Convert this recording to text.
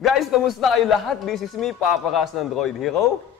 Guys, kamusta kayo lahat? This is me, Papa Ras ng Droid Hero.